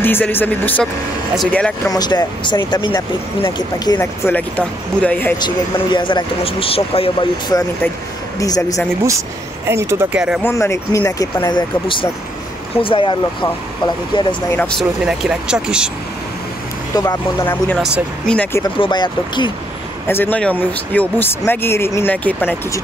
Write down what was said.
Dízelüzemű buszok, ez ugye elektromos, de szerintem mindenképpen kéne, főleg itt a budai hegységekben ugye az elektromos busz sokkal jobban jut föl, mint egy dízelüzemű busz. Ennyit tudok erről mondani, mindenképpen ezek a busznak hozzájárulok, ha valaki kérdezne, én abszolút mindenkinek csak is tovább mondanám ugyanazt, hogy mindenképpen próbáljátok ki, ez egy nagyon jó busz, megéri mindenképpen egy kicsit.